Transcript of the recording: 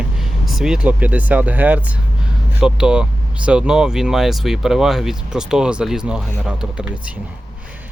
Світло 50 Гц. Тобто все одно він має свої переваги від простого залізного генератора традиційного.